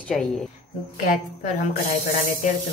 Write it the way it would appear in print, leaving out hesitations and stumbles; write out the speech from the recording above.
चाहिए। गैस पर हम कढ़ाई चढ़ा लेते हैं।